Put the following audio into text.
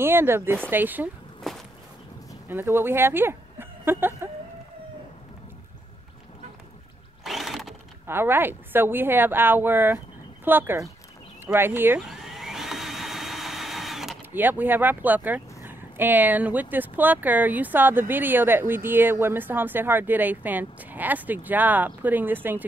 End of this station. And look at what we have here. All right, so we have our plucker right here. Yep, we have our plucker. And with this plucker, you saw the video that we did where Mr. Homestead Heart did a fantastic job putting this thing together.